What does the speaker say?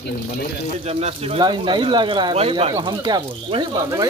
नहीं लग रहा है भैया, तो हम क्या बोल रहे हैं? वही बात।